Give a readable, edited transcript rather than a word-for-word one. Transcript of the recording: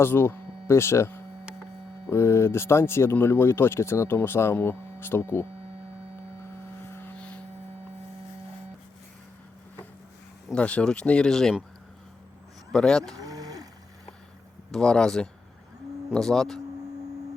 Пише дистанція до нульової точки, це на тому самому ставку. Далі ручний режим. Вперед, два рази назад.